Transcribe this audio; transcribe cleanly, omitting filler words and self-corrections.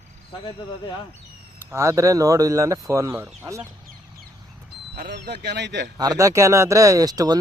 ಸಾಕಾಯ್ತದ ಅದೇ. ಆದ್ರೆ ನೋಡು, ಇಲ್ಲಾಂದ್ರೆ ಫೋನ್ ಮಾಡು. ಅಲ್ಲ, ಅರ್ಧ ಕ್ಯಾನ್ ಐತೆ. ಅರ್ಧ ಕ್ಯಾನ್ ಆದ್ರೆ ಎಷ್ಟು?